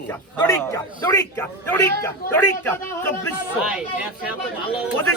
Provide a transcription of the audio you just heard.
দড়িকা দড়িকা দড়িকা দড়িকা 2400।